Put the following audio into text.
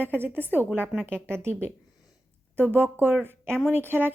দেখা যেতেছে, ওগুলো আপনাকে একটা দিবে। তো বক্কর এমনই খেলা।